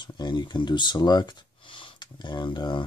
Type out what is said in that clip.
And you can do select, and